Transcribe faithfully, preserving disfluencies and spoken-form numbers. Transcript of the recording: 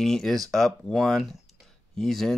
Is up one. He's in.